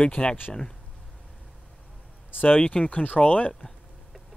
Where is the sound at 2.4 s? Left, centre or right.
Left.